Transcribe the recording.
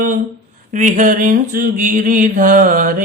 విహరించు Giridhari.